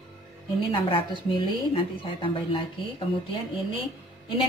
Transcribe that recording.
Ini 600 ml, nanti saya tambahin lagi. Kemudian ini